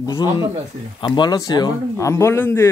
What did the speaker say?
무슨 안 발랐어요. 안 발랐어요? 안 발랐는데.